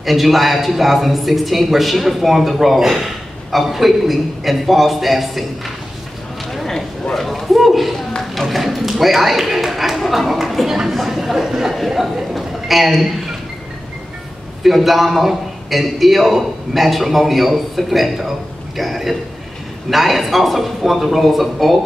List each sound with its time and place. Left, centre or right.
0.0 s a man's voice: centre
6.5 s a sound: centre
8.4 s a man's voice: centre
14.6 s a man's voice: centre